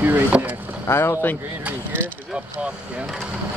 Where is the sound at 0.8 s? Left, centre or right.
Left.